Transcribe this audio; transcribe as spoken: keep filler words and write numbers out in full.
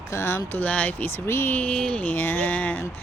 Welcome to Life is Real. Yan.